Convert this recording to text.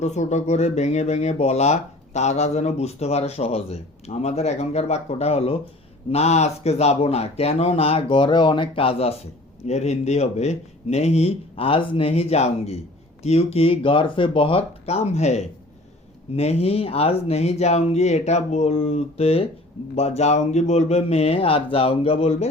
ছোট করে ভেঙে ভেঙে বলা, তারা যেন বুঝতে পারে সহজে। আমাদের এখনকার বাক্যটা হলো, না আজকে যাব না, কেন না ঘরে অনেক কাজ আছে। এর হিন্দি হবে, নেহি আজ নেহি যাউঙ্গি কিউকি ঘর পে বহুত কাম হ্যায়। নেহি আজ নেহি যাউঙ্গি, এটা বলতে বা যাউঙ্গি বলবে মেয়ে আর যাউঙ্গা বলবে।